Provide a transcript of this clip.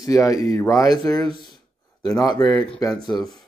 PCIe risers. They're not very expensive.